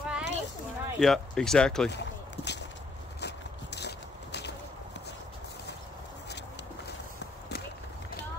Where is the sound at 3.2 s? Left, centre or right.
Left.